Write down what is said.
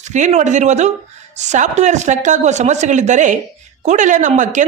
Screen ಒಡೆದಿರುವುದು, software stuck ಆಗುವ ಸಮಸ್ಯೆಗಳಿದ್ದರೆ ಕೂಡಲೇ ನಮ್ಮ ಕೇಂದ್ರ.